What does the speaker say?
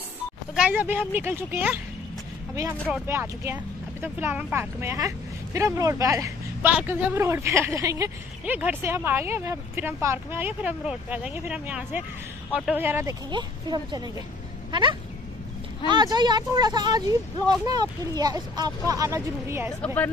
तो गाइस अभी हम निकल चुके हैं, अभी हम रोड पे आ चुके हैं। अभी तो फिलहाल हम पार्क में हैं, फिर हम रोड पे आ जाए, पार्क से हम रोड पे आ जाएंगे। ठीक है, घर से हम आ गए, फिर हम पार्क में आ गए, फिर हम रोड पे आ जाएंगे, फिर हम यहाँ से ऑटो वगैरह देखेंगे, फिर हम चलेंगे, है ना। आ जाओ यार थोड़ा सा, आज ही ब्लॉग ना आपके लिए है, आपका आना जरूरी है इसमें।